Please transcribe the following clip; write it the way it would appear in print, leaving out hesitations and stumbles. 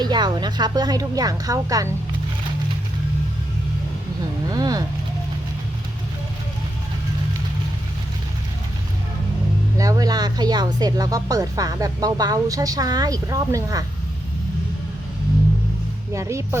ย่านะคะ เพื่อให้ทุกอย่างเข้ากัน แล้วเวลาเขย่าเสร็จเราก็เปิดฝาแบบเบาๆช้าๆอีกรอบนึงค่ะ อย่ารีบเปิด